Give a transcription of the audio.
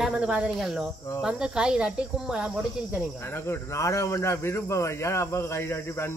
வந்து பாக்குறீங்களோ வந்து கை தட்டி கும்மலாம் போட்டு சிரிச்சீங்க. எனக்கு நாடகம் பண்ணா விருப்பம் ஐயா. அப்ப கை தட்டி.